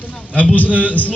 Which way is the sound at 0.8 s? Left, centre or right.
Left.